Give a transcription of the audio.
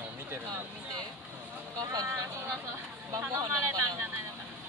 見てるね。あ、見て。お母さんとかに晩ご飯頼まれたんじゃないのかな。